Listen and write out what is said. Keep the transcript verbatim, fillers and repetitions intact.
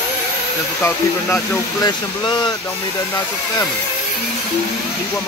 Just because people are not your flesh and blood don't mean they're not your family. Keep what my